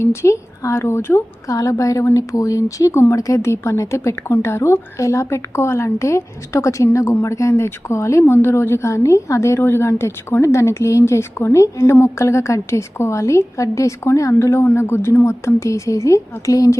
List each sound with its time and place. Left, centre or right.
0.0 s a woman's voice: left